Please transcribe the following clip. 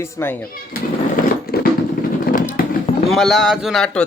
नाही येत. मला अजून आठवत.